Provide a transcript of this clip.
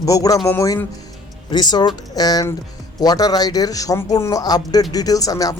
Bogura Momoin resort and water রাইডের সম্পূর্ণ update details আমি।